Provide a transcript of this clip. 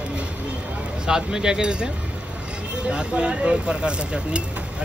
साथ में क्या क्या देते हैं? साथ में दो प्रकार का चटनी।